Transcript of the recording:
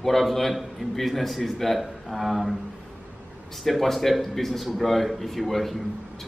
What I've learnt in business is that step by step the business will grow if you're working.